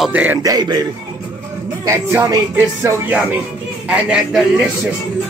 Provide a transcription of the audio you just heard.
All damn day, baby. That tummy is so yummy and that delicious.